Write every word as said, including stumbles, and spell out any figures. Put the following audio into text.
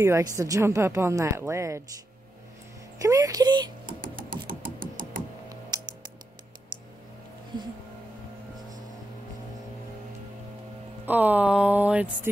He likes to jump up on that ledge. Come here, kitty. Oh, it's the